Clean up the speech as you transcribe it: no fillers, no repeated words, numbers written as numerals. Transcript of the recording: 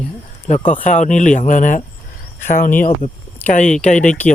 แล้วก็ข้าวนี่เหลืองแล้วนะ ข้าวนี้เอาแบบใกล้ใกล้ได้เกี่ยว